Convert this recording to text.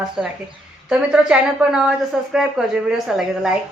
મસ્ત રાખે. તો મિત્રો, ચેનલ પર ન હોય તો સબસ્ક્રાઈબ કરજો, વિડીયો સારા લાગે તો લાઈક.